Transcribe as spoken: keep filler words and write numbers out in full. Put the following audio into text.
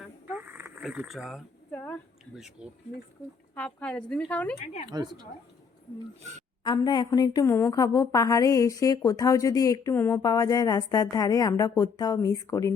এই তো চা, চা, biscuit. Biscuit half খাই গেছে, তুমি খাওনি? আমরা এখন একটু মোমো খাবো। পাহাড়ে এসে কোথাও যদি একটু মোমো পাওয়া যায় রাস্তার ধারে, আমরা কোথাও মিস করি না।